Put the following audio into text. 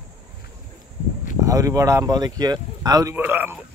ଆହୁରି ବଡ଼ ଆମ୍ବ ଦେଖିବେ, ଆହୁରି ବଡ଼ ଆମ୍ବ।